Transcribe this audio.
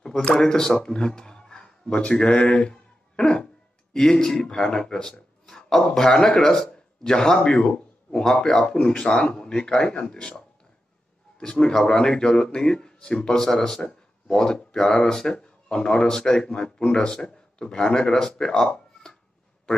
तो बोलता अरे तो सपना था, बच गए, है ना। ये चीज भयानक रस है। अब भयानक रस जहां भी हो वहां पे आपको नुकसान होने का ही अंदेशा होता है, तो इसमें घबराने की जरूरत नहीं है। सिंपल सा रस है, बहुत प्यारा रस है और नौ रस का एक महत्वपूर्ण रस है। तो भयानक रस पे आप।